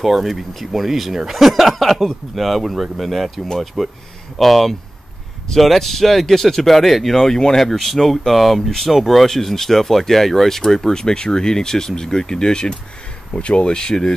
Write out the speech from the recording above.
Car, maybe you can keep one of these in there. No, I wouldn't recommend that too much. But so that's, I guess that's about it. You know, you want to have your snow brushes and stuff like that, your ice scrapers. Make sure your heating system's in good condition, which all this shit is.